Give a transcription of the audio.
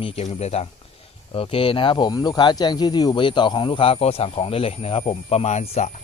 มีเก็บเงินปลายทาง โอเคนะครับผมลูกค้าแจ้งชื่อที่อยู่เบอร์ติดต่อของลูกค้าก็สั่งของได้เลยนะครับผมประมาณ